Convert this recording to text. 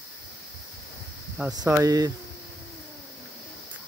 Asayî.